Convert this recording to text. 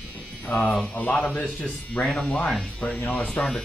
A lot of it's just random lines, but you know, it's starting to